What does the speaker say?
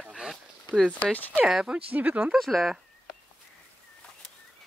Tu jest wejście. Nie, powiem ci, nie wygląda źle.